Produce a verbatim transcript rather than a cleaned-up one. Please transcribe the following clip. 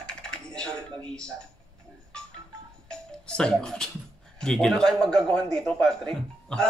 Hindi na siya ulit mag-iisa. Sa'yo. Gigil ako. Huwag na tayong maggaguhan dito, Patrick.